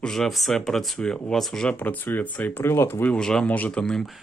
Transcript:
вже все працює. У вас вже працює цей прилад, ви вже можете ним.